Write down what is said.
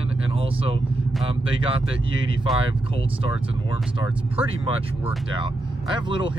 And also they got the E85 cold starts and warm starts pretty much worked out. I have little